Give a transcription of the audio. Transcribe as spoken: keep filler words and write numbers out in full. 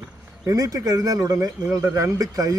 എണീറ്റ് കഴിഞ്ഞാൽ ഉടനെ നിങ്ങളുടെ രണ്ട് കൈ.